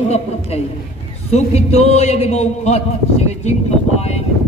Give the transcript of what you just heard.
Ka pyrthei. Suk kito ïa kiba u khot sha ka jingkhawai.